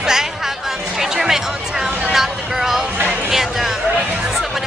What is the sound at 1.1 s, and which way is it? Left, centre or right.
Music, centre.